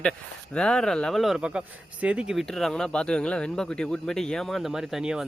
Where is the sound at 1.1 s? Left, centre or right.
Centre.